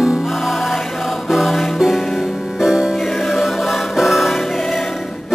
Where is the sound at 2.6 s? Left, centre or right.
Centre.